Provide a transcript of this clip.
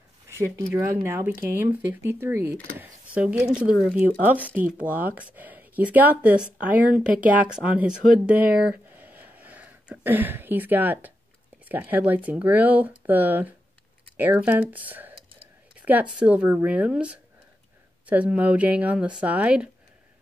Shifty Drug now became 53. So get into the review of Steve Bloxx. He's got this iron pickaxe on his hood there. He's got headlights and grill, the air vents. He's got silver rims. It says Mojang on the side.